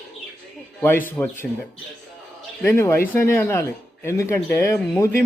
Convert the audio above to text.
వయసు వచ్చింది. దీన్ని వయసు అని అనాలి, ఎందుకంటే ముది.